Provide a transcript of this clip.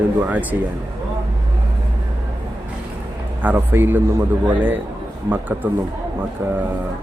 ദുആ ചെയ്യാനും. അറഫയിൽ നിന്നും അതുപോലെ മക്കത്തുനിന്നും മക്ക.